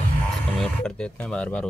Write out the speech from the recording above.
इसको म्यूट कर देते हैं बार बार।